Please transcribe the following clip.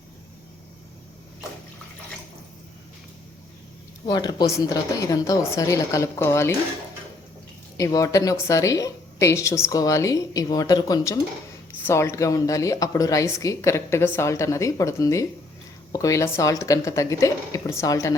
Water పోసిన తర్వాత ఇదంతా ఒకసారి ఇలా కలుపుకోవాలి. ఈ వాటర్ని ఒకసారి టేస్ట్ చూసుకోవాలి. ఈ వాటర్ కొంచెం సాల్ట్గా ఉండాలి, అప్పుడు రైస్కి కరెక్ట్గా సాల్ట్ అన్నది పడుతుంది. ఒకవేళ సాల్ట్ కనుక తగ్గితే ఇప్పుడు సాల్ట్ అన్నది.